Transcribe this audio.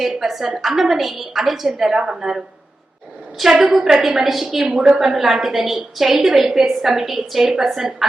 Chairperson Annamaneni Anil Chandra Rao అన్నారు. చదువు ప్రతి మనిషికి మూడో కన్ను లాంటిదని child welfare committee chairperson.